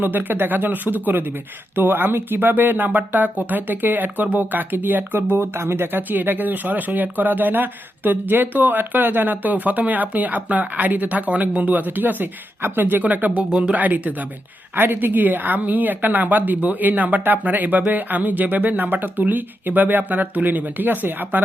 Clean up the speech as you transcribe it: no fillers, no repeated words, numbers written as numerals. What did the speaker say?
অন্যদেরকে দেখার জন্য সুযোগ করে দিবে। তো আমি কিভাবে নাম্বারটা কোথায় থেকে অ্যাড করব, কাকে দিয়ে অ্যাড করব, তা আমি দেখাচ্ছি। এটাকে সরাসরি অ্যাড করা যায় না। তো যেহেতু অ্যাড করা যায় না, তো প্রথমে আপনি আপনার আইডিতে থাকা অনেক বন্ধু আছে, ঠিক আছে, আপনি যে কোনো একটা বন্ধুর আইডিতে যাবেন। আইডিতে গিয়ে আমি একটা নাম্বার দিব, এই নাম্বারটা আপনারা এভাবে আমি যেভাবে নাম্বারটা তুলি এভাবে আপনারা তুলে নেবেন, ঠিক আছে। আপনারা।